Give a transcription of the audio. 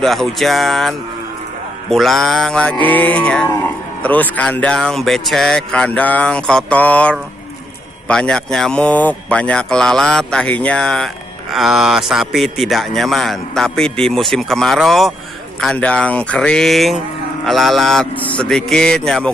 Udah hujan, pulang lagi ya. Terus kandang becek, kandang kotor, banyak nyamuk, banyak lalat, akhirnya sapi tidak nyaman. Tapi di musim kemarau, kandang kering, lalat sedikit, nyamuk.